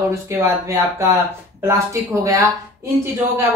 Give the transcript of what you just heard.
और उसके बाद में आपका प्लास्टिक हो गया, इन चीजों को क्या।